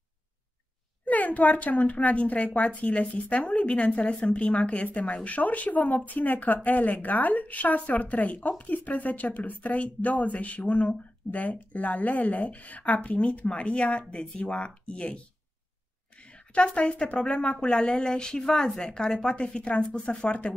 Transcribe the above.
Ne întoarcem într-una dintre ecuațiile sistemului, bineînțeles în prima că este mai ușor, și vom obține că L egal 6 ori 3, 18 plus 3, 21 de lalele a primit Maria de ziua ei. Aceasta este problema cu lalele și vaze, care poate fi transpusă foarte